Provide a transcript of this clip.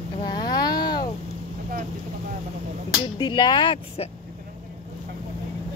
Wow! Good Deluxe.